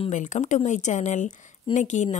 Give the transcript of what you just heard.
Welcome to my channel. இன்றைக்கி